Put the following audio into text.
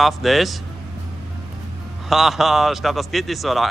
Darf nicht. Haha, ich glaube, das geht nicht so.